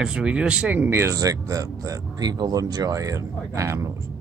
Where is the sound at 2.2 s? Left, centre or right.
Right.